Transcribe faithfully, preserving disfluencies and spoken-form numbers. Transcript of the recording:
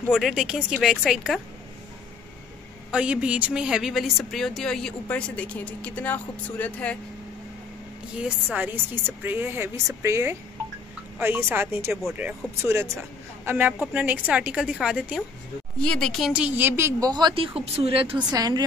Border देखें इसकी back side का, और ये बीच में हैवी वाली स्प्रे होती है। और ये ऊपर से देखें जी कितना खूबसूरत है। ये सारी इसकी स्प्रे है, हैवी स्प्रे है, और ये साथ नीचे बॉर्डर है खूबसूरत सा। अब मैं आपको अपना नेक्स्ट आर्टिकल दिखा देती हूँ। ये देखें जी, ये भी एक बहुत ही खूबसूरत हुसैन।